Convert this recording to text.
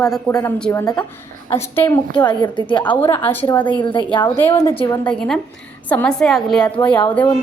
ಕೂಡ ನಮ್ಮ ಜೀವನದಾಗ ಅಷ್ಟೇ ಮುಖ್ಯವಾಗಿರ್ತೈತಿ. ಅವರ ಆಶೀರ್ವಾದ ಇಲ್ಲದೆ ಯಾವುದೇ ಒಂದು ಜೀವನದಾಗಿನ ಸಮಸ್ಯೆ ಆಗಲಿ ಅಥವಾ ಯಾವುದೇ ಒಂದು.